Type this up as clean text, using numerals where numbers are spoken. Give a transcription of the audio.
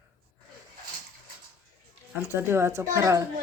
आमचा देवाचा फराळ.